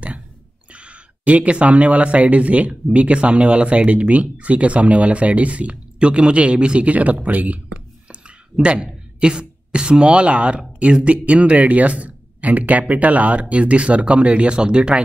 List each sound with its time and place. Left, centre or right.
0.7 s speech: right
8.1 s a sound: right
9.2 s speech: centre